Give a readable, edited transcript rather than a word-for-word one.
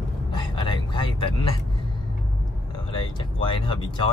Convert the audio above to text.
Đây, ở đây cũng khá yên tĩnh nè. Ở đây chắc quay nó hơi bị chói.